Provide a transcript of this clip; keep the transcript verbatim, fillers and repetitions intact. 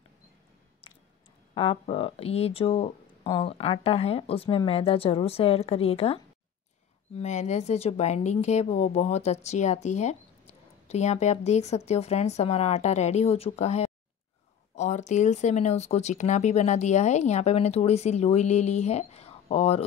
आप ये जो आटा है उसमें मैदा ज़रूर से ऐड करिएगा। मैदे से जो बाइंडिंग है वो बहुत अच्छी आती है। तो यहाँ पे आप देख सकते हो फ्रेंड्स, हमारा आटा रेडी हो चुका है और तेल से मैंने उसको चिकना भी बना दिया है। यहाँ पे मैंने थोड़ी सी लोई ले ली है और।